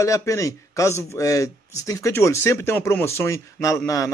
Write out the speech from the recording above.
A pena aí. Caso você tem que ficar de olho, sempre tem uma promoção aí na